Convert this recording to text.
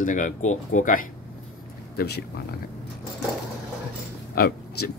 那个锅盖，对不起，把它拉开。这。